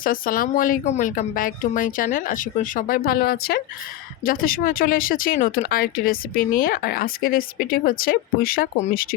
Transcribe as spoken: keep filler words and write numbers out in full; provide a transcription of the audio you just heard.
আসসালামু আলাইকুম, welcome back to my channel. আশা করি সবাই ভালো আছেন। যথাসময় চলে এসেছি নতুন আরেকটি রেসিপি নিয়ে। আর আজকের রেসিপিটি হচ্ছে পুঁইশাক ও মিষ্টি।